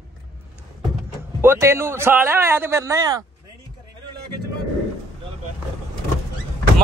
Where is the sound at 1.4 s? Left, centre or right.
Centre.